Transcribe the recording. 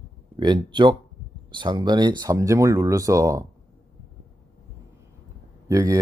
왼쪽 상단의 3점을 눌러서 여기에.